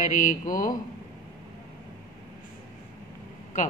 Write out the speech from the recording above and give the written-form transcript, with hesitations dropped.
Go.